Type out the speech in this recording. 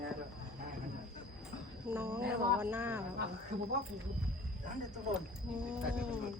น้องเนี่ยบอกว่าหน้าแบบ คือผมว่ากู ทุกคน